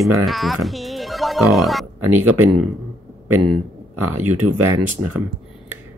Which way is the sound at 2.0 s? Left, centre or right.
Right.